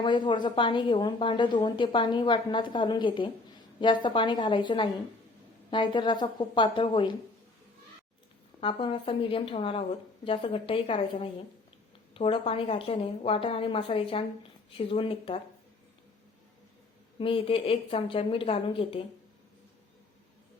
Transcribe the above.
त्यामध्ये थोडंसं पाणी घेऊन भांडं धुवून ते पाणी वाटणात घालून घेते. जास्त पाणी घालायचं नाही, नाहीतर रस्सा खूप पातळ होईल. आपण रस्सा मीडियम ठेवणार आहोत, जास्त घट्टही करायचा नाही. थोडं पाणी घातल्याने वाटण आणि मसाले छान शिजवून निघतात. मी इथे 1 चमचा मीठ घालून घेते.